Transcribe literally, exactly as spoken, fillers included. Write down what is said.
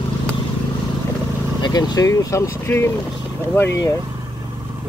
I can show you some streams over here.